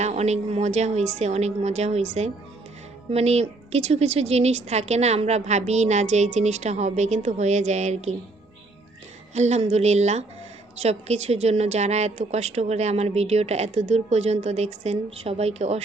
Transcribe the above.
অনেক মজা হয়েছে, অনেক মজা হয়েছে। মানে কিছু কিছু জিনিস থাকে না, আমরা ভাবি না যে এই জিনিসটা হবে, কিন্তু হয়ে যায় আর কি। আলহামদুলিল্লাহ সব কিছুর জন্য। যারা এত কষ্ট করে আমার ভিডিওটা এত দূর পর্যন্ত দেখছেন, সবাইকে।